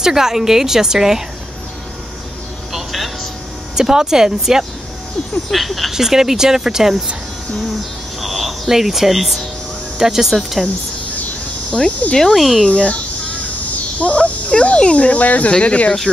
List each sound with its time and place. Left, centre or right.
0.0 s a woman's voice: centre
2.7 s music: centre
3.7 s a woman's voice: centre
5.5 s speech: centre
5.9 s a woman's voice: centre
8.2 s a sound: centre
9.9 s a woman's voice: centre
12.1 s cricket: centre
12.4 s speech: centre
13.9 s speech: left